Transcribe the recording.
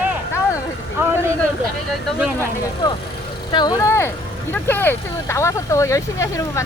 다운을 해주세요. 이거 넘어지면 안 되겠고. 자, 오늘 이렇게 지금 나와서 또 열심히 하시는 분.